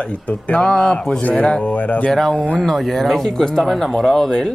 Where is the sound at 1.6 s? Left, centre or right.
Left.